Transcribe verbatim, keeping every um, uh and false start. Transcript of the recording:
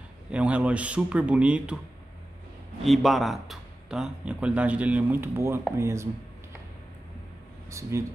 É um relógio super bonito e barato, tá? E a qualidade dele é muito boa mesmo. Esse vidro.